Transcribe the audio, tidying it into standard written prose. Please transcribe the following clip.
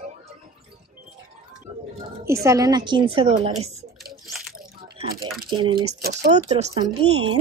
Y salen a 15 dólares. A ver, tienen estos otros también.